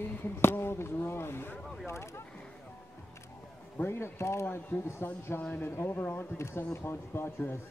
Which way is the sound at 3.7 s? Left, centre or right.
Left.